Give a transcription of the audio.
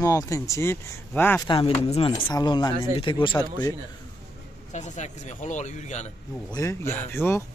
16-yil va avtomobilimiz mana salonlarni ham bitta ko'rsatib qo'yay. 88 ming halol yurgani. Yo'q, gap yo'q.